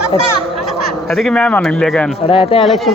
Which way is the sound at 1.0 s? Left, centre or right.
Centre.